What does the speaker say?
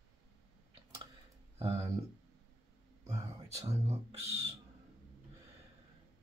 Where are we? Time blocks.